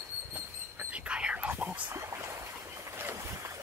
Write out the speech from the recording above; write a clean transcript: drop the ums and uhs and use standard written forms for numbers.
I think I hear locals.